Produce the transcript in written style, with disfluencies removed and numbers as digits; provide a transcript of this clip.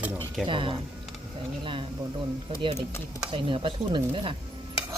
พี่น้องแกงผักหวาน ใส่เวลาบ่โดนก็เดียวได้กินใส่เนื้อปลาทูหนึ่งด้วยค่ะ